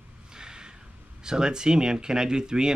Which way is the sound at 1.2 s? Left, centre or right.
Centre.